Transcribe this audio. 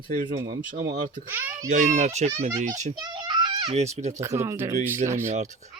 Televizyon varmış ama artık yayınlar çekmediği için USB'de takılıp video Kaldırmışlar. izlenemiyor artık.